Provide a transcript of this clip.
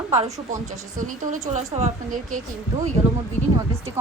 1250-এ। So নিতে হলে চলে আসতে হবে আপনাদেরকে কিন্তু yellow mode BD new.